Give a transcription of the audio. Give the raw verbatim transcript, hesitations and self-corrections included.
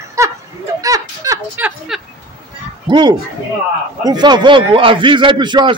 Gu, por favor, Gu, avisa aí pro senhor.